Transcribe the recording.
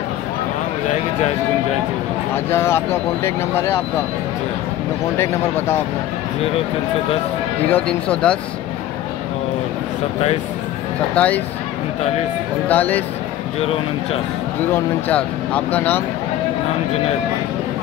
हाँ, हो जाएगी जायज़ गुंजाइश। अच्छा, आपका कॉन्टैक्ट नंबर है आपका? तो कॉन्टैक्ट नंबर बताओ अपना। 0310 0310 और 27 27 39 39 049 049। आपका नाम? नाम जुनैद।